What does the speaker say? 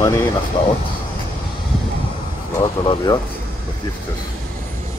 Money, נחלאות. נחלאות الأبيض. لطيف كيف.